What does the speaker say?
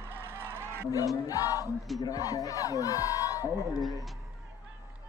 On the minute and kick it off back for Overland.